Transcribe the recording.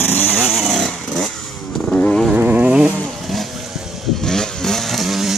(no speech)